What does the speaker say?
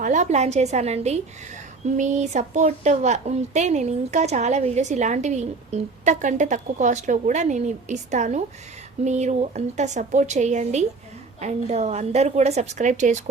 Plan చేశానండి. మీ support ఉంటే నేను ఇంకా చాలా వీడియోస్ ఇలాంటివి ఇంతకంటే తక్కువ కాస్ట్లో కూడా నేను ఇస్తాను. మీరు అంత సపోర్ట్ చేయండి. అండ్ అందరూ కూడా సబ్స్క్రైబ్ చేసుకో.